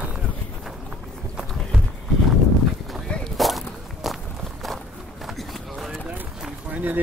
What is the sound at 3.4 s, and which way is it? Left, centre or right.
Walk, centre.